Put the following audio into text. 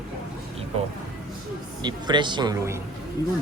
이거 refreshing loin. 이건.